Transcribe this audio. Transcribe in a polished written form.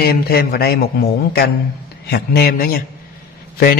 Nêm thêm vào đây một muỗng canh hạt nêm nữa nha. Về.